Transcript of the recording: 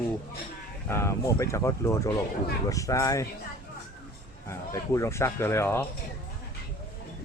Muaj peb cov khaub dluag rau los pum los saib, tes kuj zoo sab kawg li os.